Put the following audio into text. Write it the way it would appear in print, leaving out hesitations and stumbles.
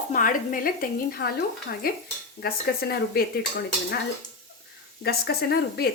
ಮಾಡಿದ್ಮೇಲೆ ತೆಂಗಿನ ಹಾಲು ಹಾಗೆ ಗಸಗಸೆನ ರುಬ್ಬಿ ಎತ್ತಿಟ್ಕೊಂಡಿದ್ವಿ. ಗಸಗಸೆನ ರುಬ್ಬಿ.